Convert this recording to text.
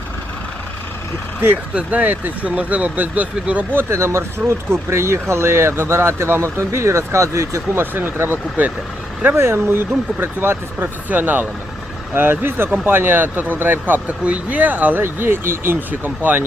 Тих, хто, знаєте, що, можливо, без досвіду роботи на маршрутку приїхали вибирати вам автомобіль і розказують, яку машину треба купити. Треба, на мою думку, працювати з професіоналами. Звісно, компанія Total Drive Hub такою є, але є і інші компанії.